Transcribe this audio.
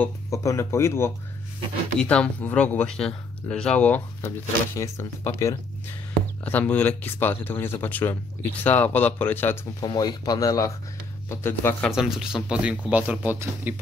Było pełne poidło i tam w rogu właśnie leżało, tam gdzie teraz właśnie jest ten papier, a tam był lekki spad, ja tego nie zobaczyłem. I cała woda poleciała tu po moich panelach, po te dwa kartony, co są pod inkubator, pod i